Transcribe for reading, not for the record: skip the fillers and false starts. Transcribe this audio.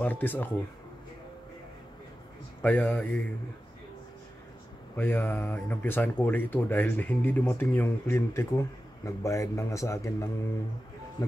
Artist ako. Kaya inumpisahan ko ulit ito dahil hindi dumating yung kliyente ko. Nagbayad na nga sa akin ng